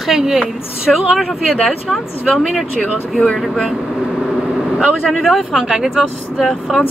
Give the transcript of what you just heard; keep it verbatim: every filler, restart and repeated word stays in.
Geen idee. Het is zo anders dan via Duitsland. Het is wel minder chill als ik heel eerlijk ben. Oh, we zijn nu wel in Frankrijk. Dit was de Franse.